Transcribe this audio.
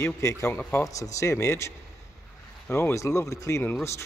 UK counterparts of the same age, and always lovely clean and rust.